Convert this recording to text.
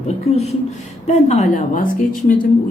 Bakıyorsun. Ben hala vazgeçmedim.